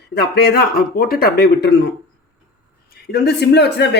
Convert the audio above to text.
இது அப்படியே தான் போட்டுட்டு அப்படியே விட்டுறணும். இது வந்து சிம்மில் வச்சு தான்.